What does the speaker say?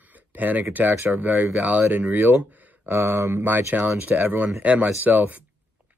Panic attacks are very valid and real. My challenge to everyone and myself